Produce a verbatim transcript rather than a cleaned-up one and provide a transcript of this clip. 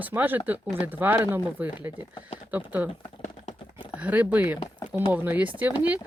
Смажити у відвареному вигляді. Тобто гриби умовно їстівні.